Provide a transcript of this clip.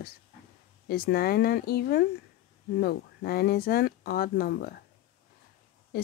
Is 9 an even? No, 9 is an odd number. Is